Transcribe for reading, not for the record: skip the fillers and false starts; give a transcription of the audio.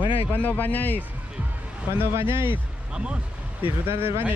Bueno, ¿y cuándo os bañáis? Sí. ¿Cuándo os bañáis? ¿Vamos? Disfrutar del baño.